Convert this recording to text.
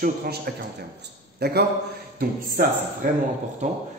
Aux tranches à 41%. D'accord? Donc ça, c'est vraiment important.